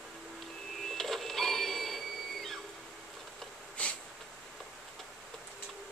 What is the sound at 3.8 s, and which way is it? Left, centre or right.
Snort, left.